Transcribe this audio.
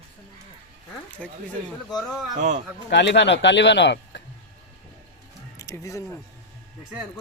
কালিফানক, কালিফানক। দেখছেন?